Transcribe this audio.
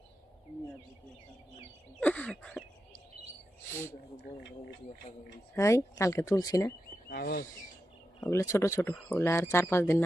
High, কালকে তুলছি না, ওগুলো ছোট ছোট, ওগুলো আর 4-5 দিন।